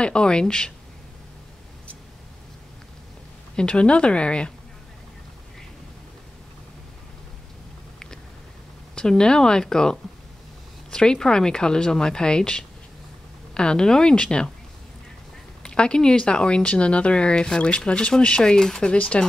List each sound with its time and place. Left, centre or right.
0.0 s speech: centre
3.5 s speech: left
8.9 s speech: centre
15.6 s speech: centre